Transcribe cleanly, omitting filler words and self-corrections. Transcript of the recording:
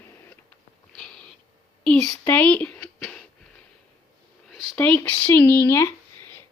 I z tej skrzyni, nie?